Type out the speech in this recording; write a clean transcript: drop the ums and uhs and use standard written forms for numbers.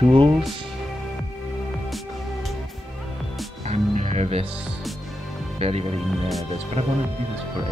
Tools. I'm nervous. Very, very nervous. But I wanted to do this for